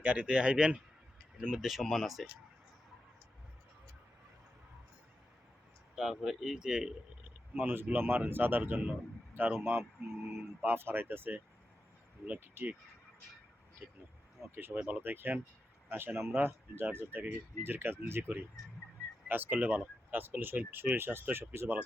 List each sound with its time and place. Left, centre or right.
0.0 s speech: right
1.5 s speech: centre
6.0 s speech: centre
7.5 s speech: right
12.6 s speech: right
13.8 s speech: right
14.5 s speech: right